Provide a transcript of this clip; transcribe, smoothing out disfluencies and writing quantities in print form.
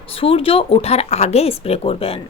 সূর্য ওঠার আগে স্প্রে করবেন।